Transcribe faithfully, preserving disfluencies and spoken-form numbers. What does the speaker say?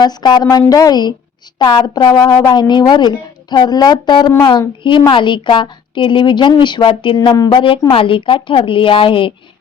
नमस्कार मंडळी, स्टार प्रवाह वाहिनीवरील ठरलं तर मग ही मालिका टेलिव्हिजन विश्वातील नंबर एक मालिका ठरली आहे.